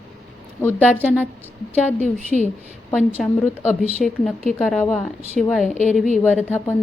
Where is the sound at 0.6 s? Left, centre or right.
Centre.